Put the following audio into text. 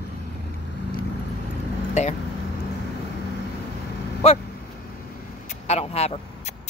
There. Whoa. I don't have her.